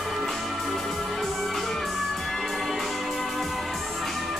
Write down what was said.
(no speech)